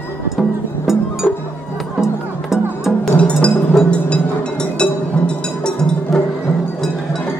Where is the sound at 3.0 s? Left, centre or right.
Centre.